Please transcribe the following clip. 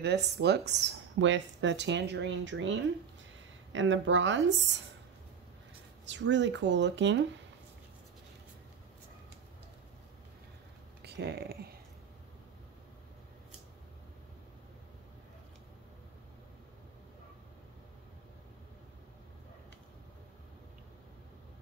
This looks with the Tangerine Dream and the bronze. It's really cool looking. Okay.